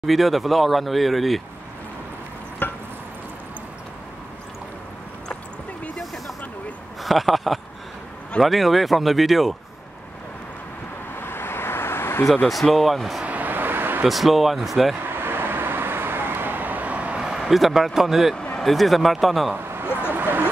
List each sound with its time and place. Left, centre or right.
0.0 s speech: centre
2.6 s chop: left
7.0 s speech: centre
11.1 s vehicle: left
12.6 s speech: centre
13.2 s vehicle: right
14.0 s speech: centre
15.0 s vehicle: right
17.2 s speech: centre
18.3 s a sound: centre
18.6 s speech: centre
19.9 s vehicle: right
20.2 s a sound: right